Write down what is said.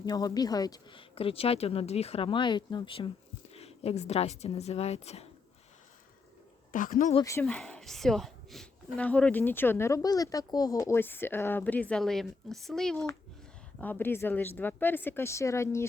Нього бігають, кричать, воно дві хромають. Ну, в общем, як здрасте називається. Так, ну, в общем, все. На городі нічого не робили такого. Ось обрізали сливу, обрізали ж два персика ще раніше.